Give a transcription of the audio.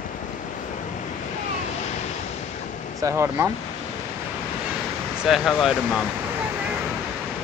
Say hi to Mum. Say hello to Mum.